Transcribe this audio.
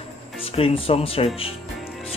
Screen song search.